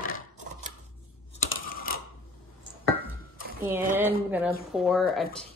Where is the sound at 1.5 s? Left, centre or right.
Left.